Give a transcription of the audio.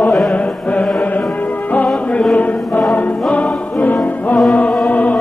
えてかけるさが歌。